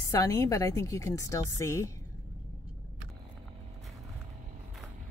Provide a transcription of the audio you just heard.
Sunny, but I think you can still see.